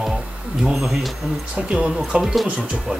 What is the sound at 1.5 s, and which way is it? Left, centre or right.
Speech, right.